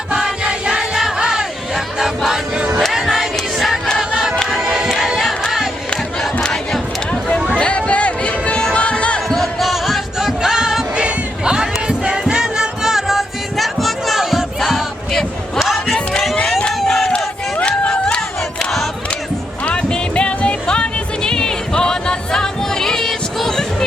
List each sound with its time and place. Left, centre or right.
0.1 s music: centre
2.6 s music: right
2.9 s music: centre
6.4 s crowd: centre
7.5 s music: left
9.3 s music: centre
15.5 s a sound: centre
16.8 s crowd: centre
17.6 s crowd: left
18.6 s crowd: centre
19.6 s music: left